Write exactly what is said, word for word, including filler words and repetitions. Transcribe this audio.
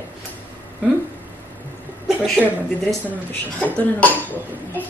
Hmm? For sure, magdi-dress na naman to siya. Ito na naman isuot niya.